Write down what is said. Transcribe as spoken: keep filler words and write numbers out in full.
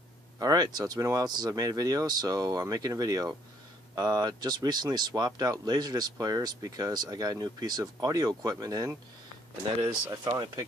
Alright, so it's been a while since I've made a video, so I'm making a video. Uh, just recently swapped out Laserdisc players because I got a new piece of audio equipment in, and that is I finally picked